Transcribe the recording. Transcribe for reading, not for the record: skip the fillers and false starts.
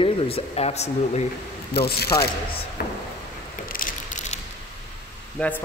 There's absolutely no surprises. And that's